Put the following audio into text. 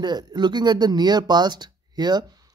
Looking at the near past here,